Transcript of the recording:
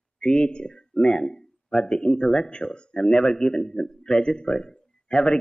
Creative man, but the intellectuals have never given him credit for it, have.